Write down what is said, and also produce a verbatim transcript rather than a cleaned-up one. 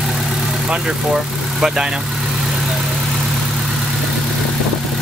Under four, but dyno.